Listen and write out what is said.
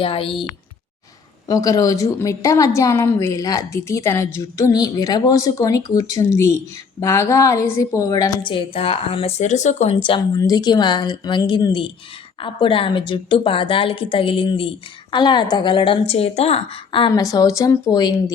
ఒకరోజు మిట్ట మధ్యాహ్నం వేళ దితి తన జుట్టుని విరబోసుకొని కూర్చుంది. బాగా అలసిపోవడం చేత ఆమె శిరస్సు కొంచెం ముందుకి వంగింది. అప్పుడామె జుట్టు పాదాలకి తగిలింది. అలా తగలడం చేత ఆమె శౌచం పోయింది.